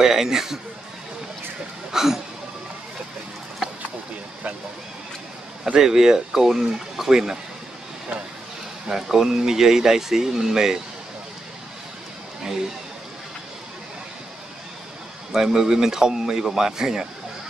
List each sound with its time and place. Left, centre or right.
0.0 s a man's voice: centre
1.9 s a sound: centre
5.8 s speech: centre
8.8 s speech: centre
15.3 s a man's voice: centre